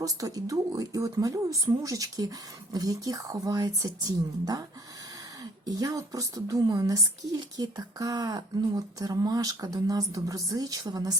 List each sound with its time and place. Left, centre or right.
0.0 s speech: right